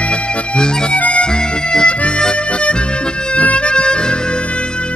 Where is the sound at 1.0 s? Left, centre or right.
Left.